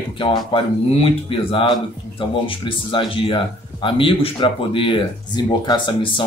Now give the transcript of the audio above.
Porque é um aquário muito pesado, então vamos precisar de amigos para poder desembocar essa missão.